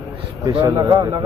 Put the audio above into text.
Special.